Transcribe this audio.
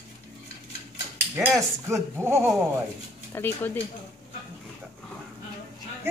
Yes, good boy. Talikod eh.